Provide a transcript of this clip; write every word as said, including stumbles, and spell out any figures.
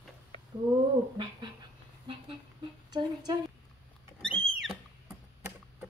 Ô, này, này, này, này, này, chơi này, chơi này.